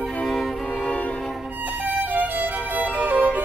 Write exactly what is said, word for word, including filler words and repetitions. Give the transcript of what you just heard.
(no speech)